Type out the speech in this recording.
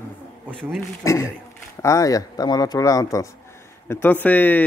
8.000 litros diarios. Ah, ya, estamos al otro lado entonces. Entonces,